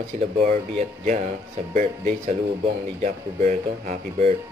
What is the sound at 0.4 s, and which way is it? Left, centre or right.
Speech, right.